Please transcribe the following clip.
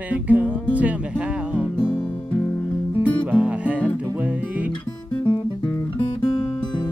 Man, come tell me how long do I have to wait?